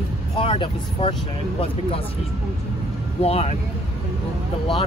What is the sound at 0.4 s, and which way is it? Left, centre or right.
Speech, centre.